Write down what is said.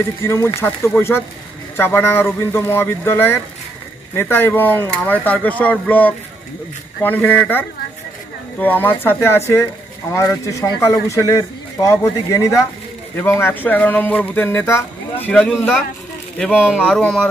তৃণমূল ছাত্র পরিষদ চাপাডাঙ্গা রবীন্দ্র মহাবিদ্যালয়ের নেতা এবং আমাদের তারকেশ্বর ব্লক কনভেনেটার। তো আমার সাথে আছে আমার হচ্ছে সংখ্যালঘু সেলের সভাপতি গেনিদা এবং 111 নম্বর বুথের নেতা সিরাজুল দা এবং আরও আমার।